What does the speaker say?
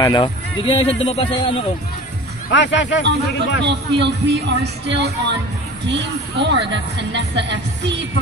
Ano? Bigla na siya dumapa sa ano ko. On the football field, we are still on game 4. That's Anessa FC.